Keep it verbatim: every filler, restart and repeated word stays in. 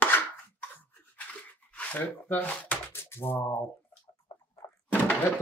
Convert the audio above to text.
Это вау. Это